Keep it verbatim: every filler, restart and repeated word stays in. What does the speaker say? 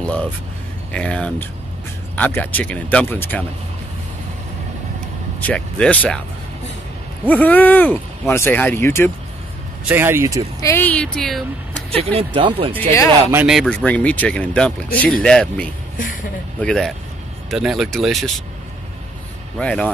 Love. And I've got chicken and dumplings coming. Check this out. Woohoo! Want to say hi to YouTube? Say hi to YouTube. Hey, YouTube. Chicken and dumplings. Check it out. My neighbor's bringing me chicken and dumplings. She loved me. Look at that. Doesn't that look delicious? Right on.